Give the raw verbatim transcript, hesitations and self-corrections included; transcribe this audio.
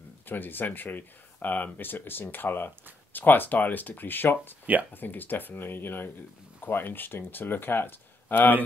twentieth century. Um, it's, it's in colour. It's quite stylistically shot. Yeah. I think it's definitely, you know, quite interesting to look at. Um, I mean,